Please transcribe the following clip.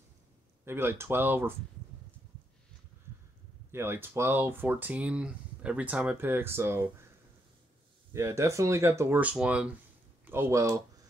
Maybe like 12 or yeah, like 12, 14 every time I pick. So yeah, definitely got the worst one. Oh well.